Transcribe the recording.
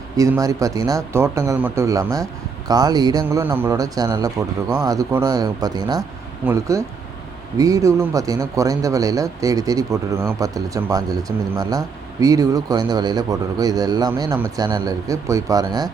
இது மாதிரி பார்த்திங்கன்னா தோட்டங்கள் மட்டும் இல்லாமல் காலி இடங்களும் நம்மளோட சேனலில் போட்டுட்ருக்கோம். அது கூட பார்த்திங்கன்னா உங்களுக்கு வீடுகளும் பார்த்திங்கன்னா குறைந்த விலையில் தேடி தேடி போட்டுருக்கோங்க. 10 லட்சம், 5 லட்சம் இது மாதிரிலாம் வீடுகளும் குறைந்த விலையில் போட்டுருக்கோம். இது எல்லாமே நம்ம சேனலில் இருக்குது, போய் பாருங்கள்.